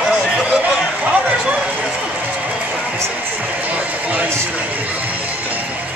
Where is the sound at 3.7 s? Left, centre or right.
Right.